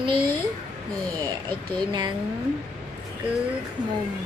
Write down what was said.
នេះអីគេនឹងគឺឃ្មុំ។